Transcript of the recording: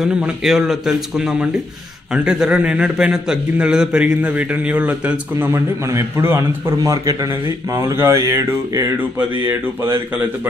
మనం ఏ వాళ్ళలో తెలుసుకుందామండి. అంటే ధర నిన్నటిపైన తగ్గిందా లేదా పెరిగిందా వీటిని ఏ వాళ్ళలో తెలుసుకుందామండి. మనం ఎప్పుడు అనంతపురం మార్కెట్ అనేది మామూలుగా 7, 7:10, 7:15 కల్లా అయితే.